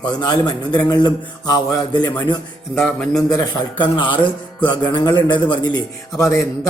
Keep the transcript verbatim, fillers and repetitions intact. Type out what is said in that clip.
പതിനാല് മന്വന്തരങ്ങളിലും ആ ഇതിലെ മനു എന്താ മന്വന്തര ഷൾക്കങ്ങൾ ആറ് ഗണങ്ങളുണ്ടെന്ന് പറഞ്ഞില്ലേ? അപ്പോൾ അതെന്താ?